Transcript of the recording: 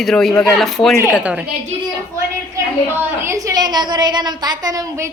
ಇದ್ರು, ಇವಾಗೆಲ್ಲ phone ಹಿಡ್ಕತ್ತವ್ರೆ. Phone ಹಿಡ್ಕೊಂಡು ರೀಲ್ಸ್ ಹೆಂಗಾಗೋರೆ. ಈಗ ನಮ್ಮ ತಾತ ನಮ್ಗೆ.